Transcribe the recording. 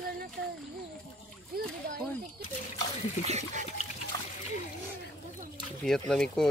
ভিয়েতনামি কই?